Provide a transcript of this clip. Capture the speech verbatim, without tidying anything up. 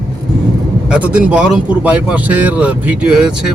এতদিন বহরমপুর বাইপাসের ভিডিও হয়েছে।